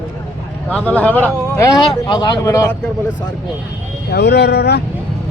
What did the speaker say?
ಅದೆಲ್ಲ ಹೇಬೇಡ, ಏ ಅದಾಗಬೇಡ. ಯಾವ್ರವ್ರ?